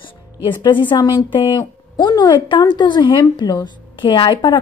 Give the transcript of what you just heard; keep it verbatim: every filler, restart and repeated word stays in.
Y es precisamente uno de tantos ejemplos que hay para